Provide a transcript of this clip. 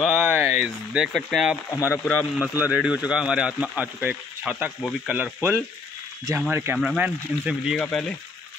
Guys देख सकते हैं आप, हमारा पूरा मसला रेडी हो चुका है। हमारे हाथ में आ चुका है एक छाता, वो भी कलरफुल। जो हमारे कैमरामैन, इनसे मिलिएगा पहले।